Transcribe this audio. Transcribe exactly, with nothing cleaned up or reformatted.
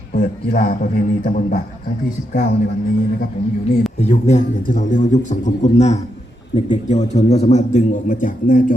เปิดกีฬาประเพณีตำบลบะครั้งที่ สิบเก้า ในวันนี้นะครับ ผมอยู่นี่ในยุคเนี้ยอย่างที่เราเรียกว่ายุคสังคมก้มหน้า เด็กๆเยาวชนก็สามารถดึงออกมาจากหน้าจอ